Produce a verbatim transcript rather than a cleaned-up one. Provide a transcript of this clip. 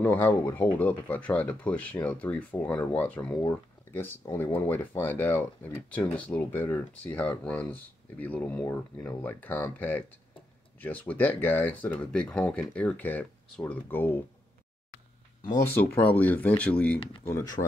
Know how it would hold up if I tried to push, you know, three, four hundred watts or more. I guess only one way to find out. Maybe tune this a little better, see how it runs. Maybe a little more, you know, like compact. Just with that guy instead of a big honking air cap, sort of the goal. I'm also probably eventually gonna try